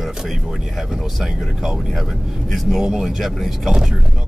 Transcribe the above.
Got a fever when you haven't, or saying you got a cold when you haven't, is normal in Japanese culture. It's not.